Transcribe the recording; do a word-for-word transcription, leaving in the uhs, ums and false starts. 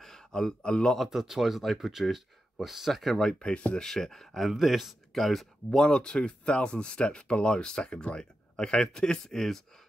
A, a lot of the toys that they produced were second-rate pieces of shit, and this goes one or two thousand steps below second-rate. Okay, this is